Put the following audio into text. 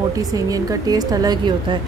मोटी सेवियन का टेस्ट अलग ही होता है।